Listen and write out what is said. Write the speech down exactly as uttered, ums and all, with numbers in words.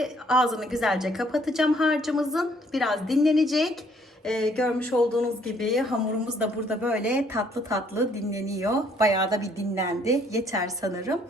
Ağzını güzelce kapatacağım harcımızın. Biraz dinlenecek. Ee, görmüş olduğunuz gibi hamurumuz da burada böyle tatlı tatlı dinleniyor. Bayağı da bir dinlendi. Yeter sanırım.